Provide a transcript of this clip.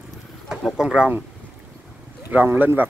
Một con rồng, rồng linh vật.